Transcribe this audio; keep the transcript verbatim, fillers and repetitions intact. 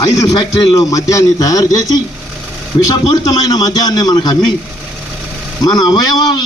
ఐదు ఫ్యాక్టరీల్లో మద్యాన్ని తయారు చేసి విషపూరితమైన మద్యాన్ని మనకు అమ్మి మన అవయవాలు.